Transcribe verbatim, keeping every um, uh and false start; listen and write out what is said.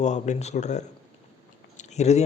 அப்படின்னு சொல்கிறார். இறுதி.